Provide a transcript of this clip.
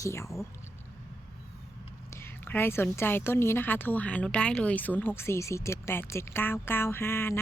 ขียว ใครสนใจต้นนี้นะคะ โทรหานุชได้เลย 0644787995 นะ